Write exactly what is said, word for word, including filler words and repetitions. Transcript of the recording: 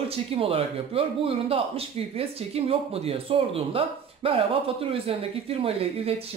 Çekim olarak yapıyor. Bu üründe altmış F P S çekim yok mu diye sorduğumda merhaba, fatura üzerindeki firma ile iletişim